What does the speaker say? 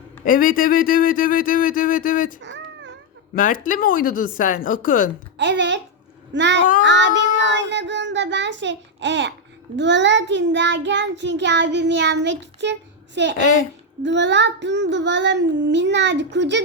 Evet. Mert'le mi oynadın sen Akın? Evet. Ben abimle oynadığımda ben duvara atayım derken çünkü abimi yenmek için duvara attım, duvara minnacık koca.